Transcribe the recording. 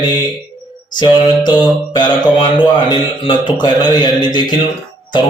आणि सेवानिवृत्त para commando Anil Nathu Khairnar यांनी देखील तरुण.